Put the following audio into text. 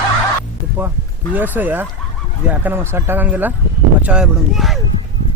ಯಪ್ಪ, PSI ಇದು ಯಾಕೆ ನಮಗೆ ಸೆಟ್ ಆಗಂಗಿಲ್ಲ, ಬಚಾವ್ ಬಿಡು.